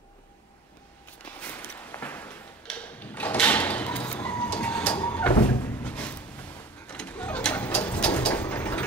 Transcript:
(no speech)